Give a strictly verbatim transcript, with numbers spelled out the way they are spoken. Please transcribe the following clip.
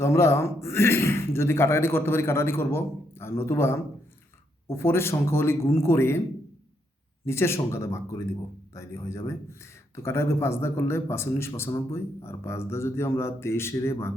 তো আমরা যদি কাটাকাটি করতে পারি কাটাকাটি করব, আর নতুবা উপরের সংখ্যাগুলি গুণ করে নিচের সংখ্যাটা ভাগ করে দিব, তাইলে হয়ে যাবে। তো কাটাকাটি পাঁচ দা করলে পাঁচ উনিশ পঁচানব্বই, আর পাঁচ দা যদি আমরা তেইশের ভাগ।